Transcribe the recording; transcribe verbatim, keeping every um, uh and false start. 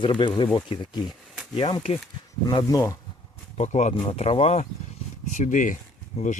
Зробив глибокі такі ямки, на дно покладена трава, сюди.